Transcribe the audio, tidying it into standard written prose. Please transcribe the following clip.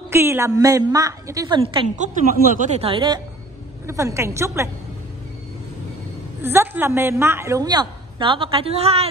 Kỳ là mềm mại. Những cái phần cành cúc thì mọi người có thể thấy đây, cái phần cành trúc này rất là mềm mại đúng không nhỉ? Đó, và cái thứ hai.